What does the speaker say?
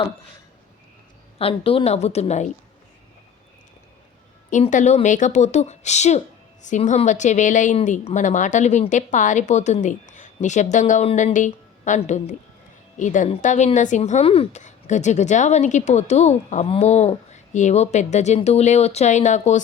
అంటూ నవ్వుతున్నాయి. ఇంతలో మేకపోతు, ష్, సింహం వచ్చే వేళయింది, మన మాటలు వింటే పారిపోతుంది, నిశ్శబ్దంగా ఉండండి అంటుంది. ఇదంతా విన్న సింహం గజగజ వణికిపోతూ, అమ్మో, ఏవో పెద్ద జంతువులే వచ్చాయి నా కోసం.